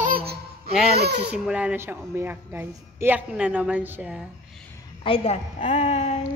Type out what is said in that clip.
Ayan, nagsisimula na siyang umiyak, guys. Iyak na naman siya. Aida, hi!